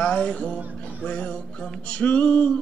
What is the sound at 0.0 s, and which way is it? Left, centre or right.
Music, centre.